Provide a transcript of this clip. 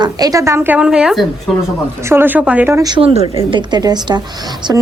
এটার দাম কেমন ভাইয়া? সেম 1650। 1650। এটা অনেক সুন্দর দেখতে ড্রেসটা। সো।